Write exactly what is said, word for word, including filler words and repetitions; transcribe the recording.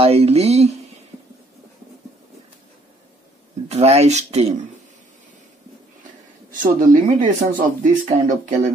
Highly dry steam. So the limitations of this kind of calorimeter.